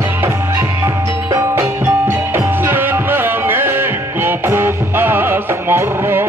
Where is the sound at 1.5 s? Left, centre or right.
Right.